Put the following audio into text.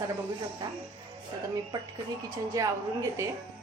तर बघू शकता. तर आता मी पटकन किचन जे आवरून घेते.